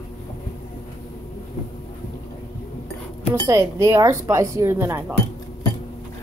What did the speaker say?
I'm gonna say they are spicier than I thought.